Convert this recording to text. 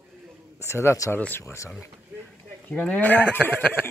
Sedat sarıl şuka, sarıl. Çika ne ya?